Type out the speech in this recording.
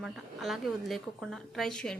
అలాగే వదిలేకోకుండా ట్రై చేయండి.